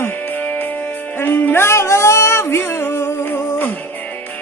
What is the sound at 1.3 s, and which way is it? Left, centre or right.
Music, left.